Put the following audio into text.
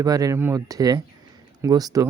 পরিবারের মধ্যে গোস্ত।